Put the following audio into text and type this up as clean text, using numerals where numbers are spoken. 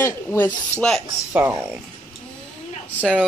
With FlexFoam. So